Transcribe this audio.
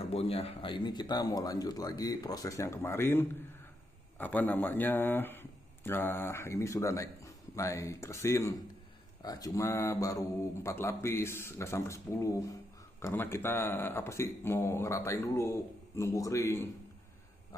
Karbonnya. Nah, ini kita mau lanjut lagi proses yang kemarin, apa namanya? Nah, ini sudah naik resin. Nah, cuma baru 4 lapis, nggak sampai 10, karena kita apa sih mau ngeratain dulu, nunggu kering.